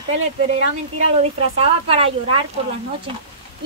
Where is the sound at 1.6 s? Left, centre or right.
Centre.